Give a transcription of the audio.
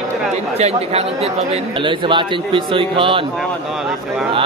វិញចេញទៅខាងនោះទៀតមកវិញឥឡូវសេវាចេញពីស៊ុយខន។ តលើសេវា។